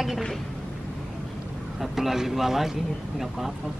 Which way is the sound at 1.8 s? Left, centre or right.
Centre.